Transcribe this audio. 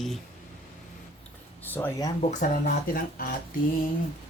So ayan, buksan na natin ang ating